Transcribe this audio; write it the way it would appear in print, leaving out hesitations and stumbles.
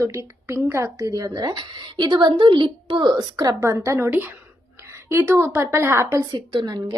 ತುಟಿ ಪಿಂಕ್ ಆಗ್ತಿದೆಯಾ ಅಂದರೆ, ಇದು ಬಂದು ಲಿಪ್ ಸ್ಕ್ರಬ್ ಅಂತ ನೋಡಿ. ಇದು ಪರ್ಪಲ್ ಆ್ಯಪಲ್ ಸಿಕ್ತು ನನಗೆ.